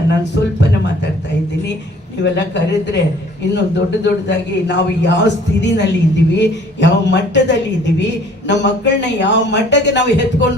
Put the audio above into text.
ನಾನು ಸ್ವಲ್ಪನೇ ಮಾತಾಡ್ತಾ ಇದ್ದೀನಿ. ನೀವೆಲ್ಲ ಕರೆದ್ರೆ ಇನ್ನು ದೊಡ್ಡ ದೊಡ್ಡದಾಗಿ ನಾವು ಯಾವ ಸ್ಥಿತಿನಲ್ಲಿ ಇದ್ದೀವಿ, ಯಾವ ಮಟ್ಟದಲ್ಲಿ ಇದ್ದೀವಿ, ನಮ್ಮ ಮಕ್ಕಳನ್ನ ಯಾವ ಮಟ್ಟಕ್ಕೆ ನಾವು ಎತ್ಕೊಂಡು.